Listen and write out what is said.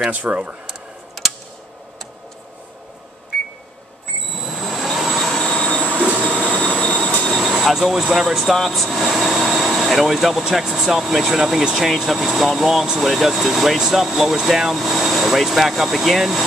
Transfer over. As always, whenever it stops, it always double checks itself to make sure nothing has changed, nothing's gone wrong. So what it does is it raises up, lowers down, it raises back up again.